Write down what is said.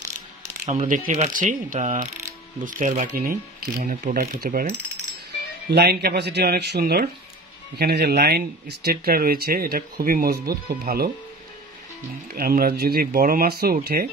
আমরা দেখতেই পাচ্ছি, এটা বুঝতে আর বাকি নেই কী ধরনের প্রোডাক্ট হতে পারে। লাইন ক্যাপাসিটি অনেক সুন্দর। এখানে যে লাইন স্টেটটা রয়েছে এটা খুবই মজবুত, খুব ভালো। আমরা যদি বড় মাছও উঠে।